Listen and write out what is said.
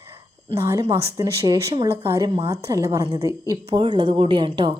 4 മാസത്തിന് ശേഷമുള്ള കാര്യം മാത്രമല്ല പറഞ്ഞത്, ഇപ്പോഴുള്ളത് കൂടിയാണ് കേട്ടോ.